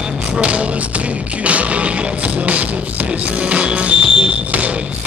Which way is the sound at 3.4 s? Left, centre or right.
Right.